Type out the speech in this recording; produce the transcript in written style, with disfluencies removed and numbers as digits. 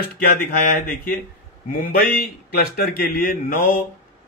क्या दिखाया है देखिए, मुंबई क्लस्टर के लिए 9।